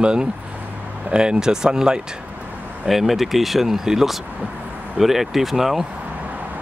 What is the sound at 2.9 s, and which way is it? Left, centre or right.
Speech, centre.